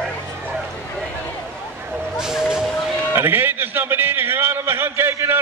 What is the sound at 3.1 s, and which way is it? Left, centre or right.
A man's voice, right.